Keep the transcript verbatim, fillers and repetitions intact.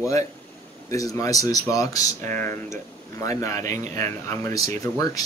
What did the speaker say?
What? This is my sluice box and my matting, and I'm going to see if it works.